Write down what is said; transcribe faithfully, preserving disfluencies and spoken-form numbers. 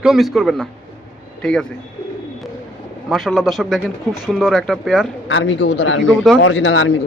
কেউ মিস করবেন না, ঠিক আছে। মাশাআল্লাহ দর্শক দেখেন খুব সুন্দর একটা পেয়ার। আর্মি কবুতর। কি কবুতর? Original army.